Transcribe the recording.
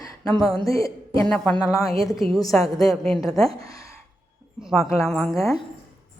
நம்ம வந்து என்ன பண்ணலாம், எதுக்கு யூஸ் ஆகுது அப்படின்றத பார்க்கலாம் வாங்க.